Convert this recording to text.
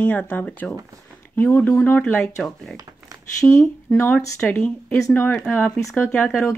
आता बच्चों। You do not like chocolate. She not study is not, आप इसका क्या करोगे?